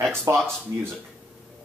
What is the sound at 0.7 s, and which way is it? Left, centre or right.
Speech, right.